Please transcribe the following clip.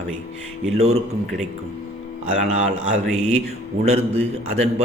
அவை எல்லோருக்கும் கிடைக்கும். அதனால் அதனை உணர்ந்து அதன்.